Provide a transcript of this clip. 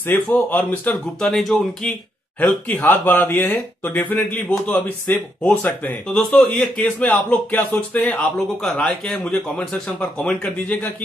Safe हो और mister Gupta ने जो उनकी हेल्प की हाथ बढ़ा दिए हैं तो डेफिनेटली वो तो अभी सेफ हो सकते हैं। तो दोस्तों ये केस में आप लोग क्या सोचते हैं, आप लोगों का राय क्या है, मुझे कमेंट सेक्शन पर कमेंट कर दीजिएगा कि।